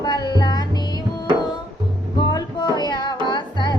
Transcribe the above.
వల్ల నీవు కోల్పోయావా?